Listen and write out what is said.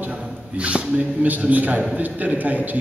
Mr. Mick Abel, this dedicated to